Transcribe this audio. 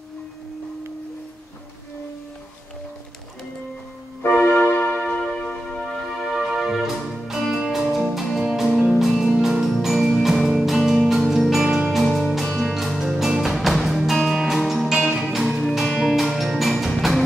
(no speech)